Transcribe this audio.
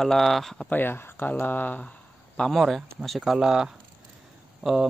Kalah apa ya, kalah pamor ya, masih kalah.